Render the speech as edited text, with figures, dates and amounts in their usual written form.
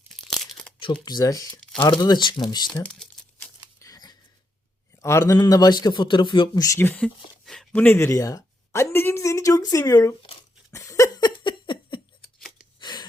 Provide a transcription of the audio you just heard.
Çok güzel. Arda da çıkmamıştı. Arda'nın da başka fotoğrafı yokmuş gibi. Bu nedir ya? Anneciğim, seni çok seviyorum.